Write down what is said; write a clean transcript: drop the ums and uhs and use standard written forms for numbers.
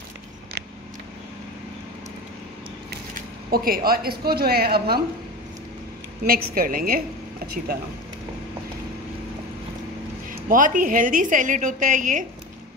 Okay, और इसको जो है अब हम मिक्स कर लेंगे अच्छी तरह। बहुत ही हेल्दी सैलेड होता है ये।